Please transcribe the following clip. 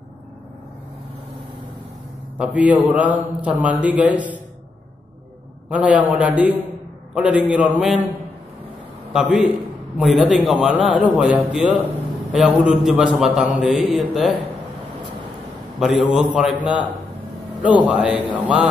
Tapi ya urang can mandi guys. Ngan hayang odading, odading Iron Man. Tapi meulina teh ka mana? Aduh wayah kieu hayang udud jeba sabatang deui ieu teh. Bari eueuh korekna. Duh aing mah.